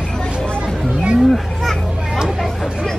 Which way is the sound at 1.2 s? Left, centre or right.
Centre.